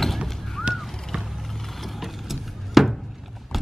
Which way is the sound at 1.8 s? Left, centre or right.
Centre.